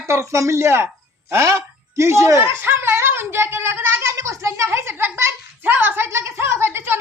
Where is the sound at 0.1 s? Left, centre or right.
Right.